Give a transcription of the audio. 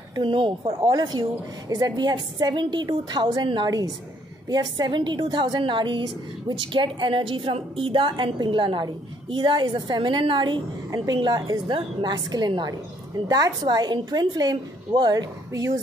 To know for all of you is that we have 72,000 nadis. We have 72,000 nadis which get energy from Ida and Pingla nadi. Ida is the feminine nadi and Pingla is the masculine nadi. And that's why in twin flame world we use